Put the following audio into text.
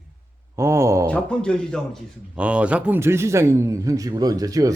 작품 전시장으로 짓습니다. 작품 전시장 형식으로 이제 지어서.